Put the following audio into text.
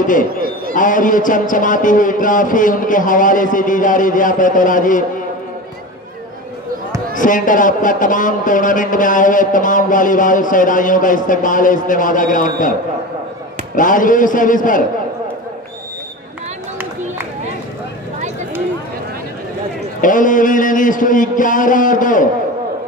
थे और ये चमचमाती हुई ट्रॉफी उनके हवाले से दी जा रही थी। पैथोलॉजी सेंटर आपका तमाम टूर्नामेंट में आए हुए तमाम वॉलीबॉल शैदाइयों का इस्तकबाल है इस नवादा ग्राउंड पर। राजवीर सर्विस पर 11 against 11 और 2।